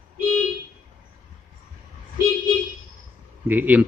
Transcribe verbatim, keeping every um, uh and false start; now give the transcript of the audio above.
Di.